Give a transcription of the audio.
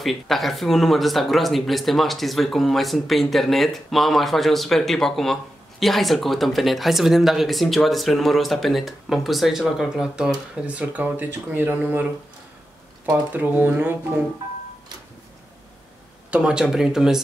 Dacă ar fi un număr de ăsta groaznic, blestemat, știți voi cum mai sunt pe internet, mama, aș face un super clip acum. Ia hai să-l căutăm pe net, hai să vedem dacă găsim ceva despre numărul ăsta pe net. M-am pus aici la calculator, haideți să-l caut aici cum era numărul. 41. Tocmai ce am primit un mesaj.